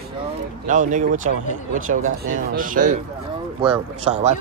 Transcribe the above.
No, nigga, with your goddamn shirt. Where try to wipe.